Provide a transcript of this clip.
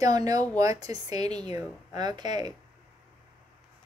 Don't know what to say to you. Okay.